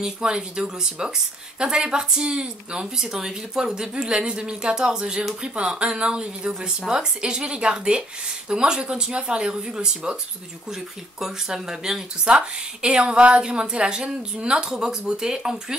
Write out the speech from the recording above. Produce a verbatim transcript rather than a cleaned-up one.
Uniquement les vidéos Glossybox. Quand elle est partie, en plus c'est tombé pile poil au début de l'année deux mille quatorze, j'ai repris pendant un an les vidéos Glossybox et je vais les garder. Donc moi je vais continuer à faire les revues Glossybox parce que du coup j'ai pris le coche, ça me va bien et tout ça. Et on va agrémenter la chaîne d'une autre box beauté en plus.